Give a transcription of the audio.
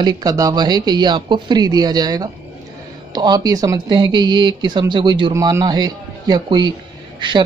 मालिक का दावा है कि ये आपको फ्री दिया जाएगा। तो आप ये समझते हैं कि ये एक किस्म से कोई जुर्माना है या कोई शर्त।